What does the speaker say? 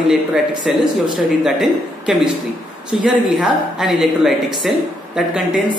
Electrolytic cell is. You have studied that in chemistry. So here we have an electrolytic cell that contains